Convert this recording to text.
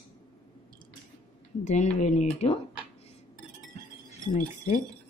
Then we need to mix it.